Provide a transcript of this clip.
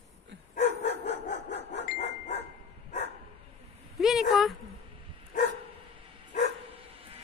Vieni qua.